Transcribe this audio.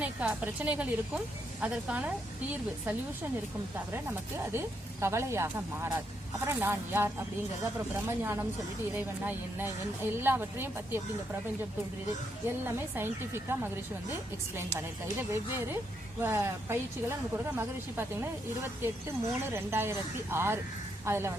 பிரச்சனைகள் இருக்கும், அதற்கான தீர்வு சொல்யூஷன் இருக்கும், தவிர நமக்கு அது கவலையாக மாறாது. அப்புறம் நான் யார் அப்படிங்கிறது, அப்புறம் பிரம்மஞானம் சொல்லிட்டு இறைவன்னா என்ன, எல்லாவற்றையும் பத்தி எப்படி இந்த பிரபஞ்சம் தோன்றியது எல்லாமே சயின்டிபிக்கா மகரிஷி வந்து எக்ஸ்பிளைன் பண்ணியிருக்காரு. இதை வெவ்வேறு பயிற்சிகளை நமக்கு கொடுக்குற மகரிஷி பார்த்தீங்கன்னா 28/3/2006 அதுல வந்து.